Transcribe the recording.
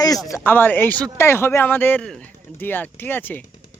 আবার এই শ্যুটটাই হবে আমাদের দেওয়ার, ঠিক আছে।